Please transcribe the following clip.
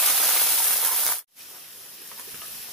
(no speech)